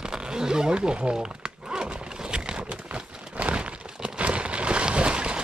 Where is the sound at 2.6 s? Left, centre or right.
Right.